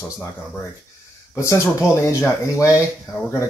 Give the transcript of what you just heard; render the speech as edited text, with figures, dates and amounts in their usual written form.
So it's not going to break. But since we're pulling the engine out anyway, we're going to